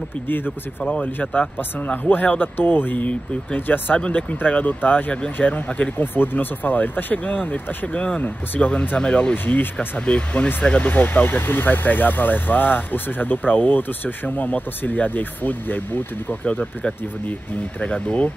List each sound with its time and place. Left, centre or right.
1.0 s speech: left
2.0 s speech: left
4.0 s speech: left
9.0 s speech: left
9.3 s speech: left
10.8 s speech: left